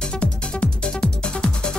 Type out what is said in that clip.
(no speech)